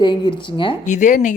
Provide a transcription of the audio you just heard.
தேங்கிருச்சுங்க. இதே.